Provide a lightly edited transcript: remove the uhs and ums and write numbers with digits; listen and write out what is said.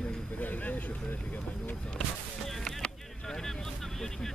Megint az első feleségemmel 80 hogy.